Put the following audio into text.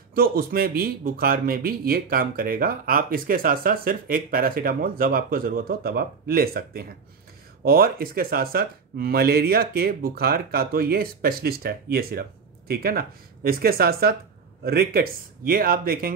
तो उसमें भी बुखार में भी ये काम करेगा। आप इसके साथ साथ सिर्फ एक पैरासीटामोल जब आपको ज़रूरत हो तब आप ले सकते हैं। और इसके साथ साथ मलेरिया के बुखार का तो ये स्पेशलिस्ट है ये सिरप, ठीक है ना। इसके साथ साथ रिकेट्स, ये आप देखेंगे।